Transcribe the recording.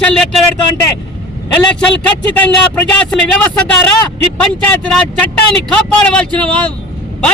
ఎట్లా పెడతాం అంటే ఎలక్షన్ ఖచ్చితంగా ప్రజాస్వామ్య వ్యవస్థ ద్వారా ఈ పంచాయతీరాజ్ చట్టాన్ని కాపాడవలసిన.